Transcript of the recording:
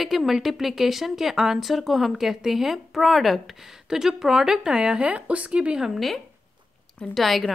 कि मल्टीप्लिकेशन के आंसर को हम कहते हैं प्रोडक्ट। तो जो प्रोडक्ट आया है उसकी भी हमने डायग्राम।